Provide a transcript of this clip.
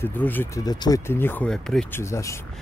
Družite, da čujete njihove priče, zašto.